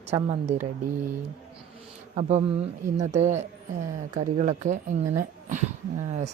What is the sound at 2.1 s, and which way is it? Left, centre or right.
Speech, right.